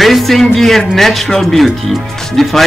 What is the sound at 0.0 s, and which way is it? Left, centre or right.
Speech, centre.